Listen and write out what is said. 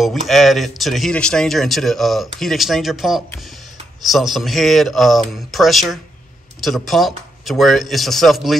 We added to the heat exchanger and to the heat exchanger pump some head pressure to the pump to where it's a self-bleed.